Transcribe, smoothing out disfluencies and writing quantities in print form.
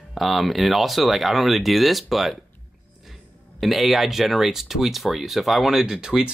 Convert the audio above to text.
And it also, like, I don't really do this, but an AI generates tweets for you. So if I wanted to tweet